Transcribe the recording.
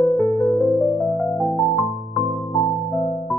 (no speech)